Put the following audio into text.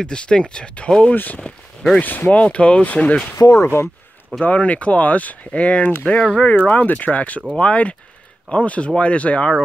Distinct toes, very small toes, and there's four of them without any claws, and they are very rounded tracks, wide, almost as wide as they are.